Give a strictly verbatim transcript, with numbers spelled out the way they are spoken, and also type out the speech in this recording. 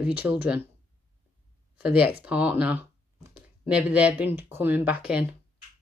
Of your children, for the ex-partner. Maybe they've been coming back in.